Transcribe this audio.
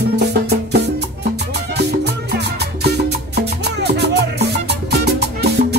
Puro sabor.